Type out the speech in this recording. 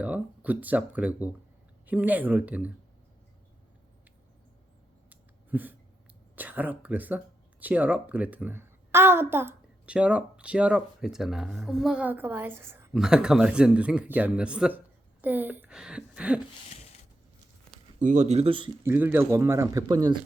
Good job 그러고 힘내 그럴 때는 cheer up 그랬어? Cheer up 그랬잖아. 아, 맞다. Cheer up, cheer up 그랬잖아. 엄마가 아까 말했었어. 엄마 아까 말해줬는데 생각이 안 났어? 네. 이거 읽으려고 엄마랑 100번 연습.